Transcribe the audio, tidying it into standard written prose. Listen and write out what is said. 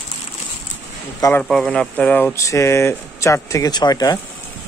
Colour পাবেন আপনারা হচ্ছে 4 থেকে 6টা।